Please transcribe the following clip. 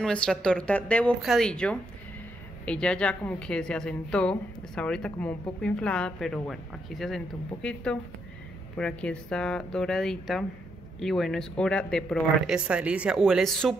Nuestra torta de bocadillo, ella ya como que se asentó, está ahorita como un poco inflada, pero bueno, aquí se asentó un poquito, por aquí está doradita y bueno, es hora de probar esta delicia. Huele súper.